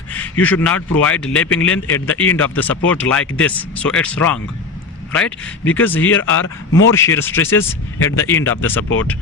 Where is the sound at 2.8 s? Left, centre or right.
Centre.